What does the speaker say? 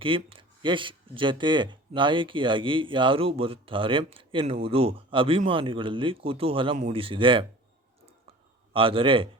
ಯಶ್ ಜತೆ ನಾಯಕಿಯಾಗಿ ಯಾರು ಬರುತ್ತಾರೆ ಎನ್ನುವುದು ಅಭಿಮಾನಿಗಳಲ್ಲಿ ಕುತೂಹಲ ಮೂಡಿಸಿದೆ. ಆದರೆ.